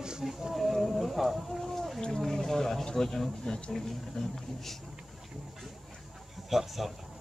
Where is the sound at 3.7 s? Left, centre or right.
Centre.